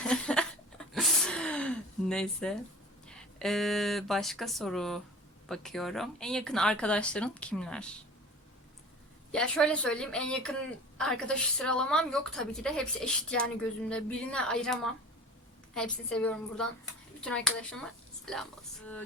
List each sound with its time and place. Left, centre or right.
0.0 s a sound: centre
3.1 s a woman's voice: centre
9.3 s a woman's voice: centre